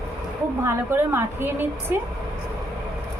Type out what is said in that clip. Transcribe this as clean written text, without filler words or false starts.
খুব ভালো করে মাখিয়ে নিচ্ছি।